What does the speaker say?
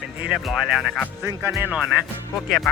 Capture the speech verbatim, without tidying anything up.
เป็นที่เรียบร้อยแล้วนะครับ ซึ่งก็แน่นอนนะ พวกเกียร์